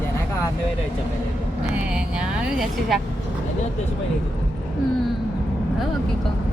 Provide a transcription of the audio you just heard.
ഞാൻ ആ കാറിന്റെ പേര് വെച്ചാൽ ഞാൻ വിചാരിച്ചു. അതിന് അത്യാവശ്യം മൈലേജ്. അത് നോക്കിക്കോ.